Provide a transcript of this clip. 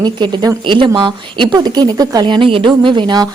கேட்டதும், இல்லம்மா இப்போதைக்கு எனக்கு கல்யாணம் எதுவுமே வேணாம்.